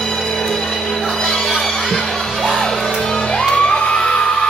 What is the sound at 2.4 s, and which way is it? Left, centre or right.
Music, centre.